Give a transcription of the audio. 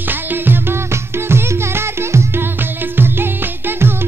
حاله یمه زړه مې قرار دی، راغلی سپرلی د.